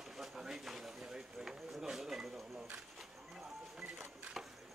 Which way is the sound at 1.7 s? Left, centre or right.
Centre.